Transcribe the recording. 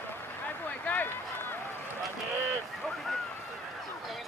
Go, boy, go!